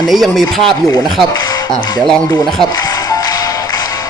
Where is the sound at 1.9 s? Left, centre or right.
Centre.